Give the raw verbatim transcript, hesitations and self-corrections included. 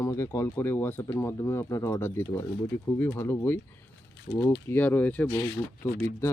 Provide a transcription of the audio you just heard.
আমাকে কল করে হোয়াটসঅ্যাপের মাধ্যমে আপনারা অর্ডার দিতে পারেন। বইটি খুবই ভালো বই, বহু ক্রিয়া রয়েছে, বহু গুপ্ত বিদ্যা।